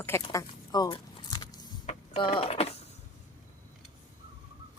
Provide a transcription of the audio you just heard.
แคคตัสออก ก็